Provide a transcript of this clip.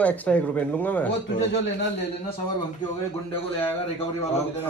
Extra 1 रुपये लूंगा मैं। वो तुझे जो लेना ले लेना, सबर भमकी हो गए, गुंडे को ले आएगा, रिकवरी वालों की तरह।